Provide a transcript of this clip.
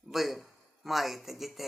Ви маєте дітей.